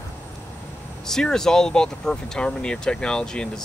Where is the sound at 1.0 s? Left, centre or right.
Centre.